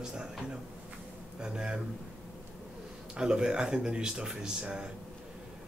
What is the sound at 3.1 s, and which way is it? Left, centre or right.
Speech, centre.